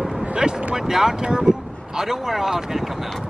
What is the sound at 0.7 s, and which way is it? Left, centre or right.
Speech, centre.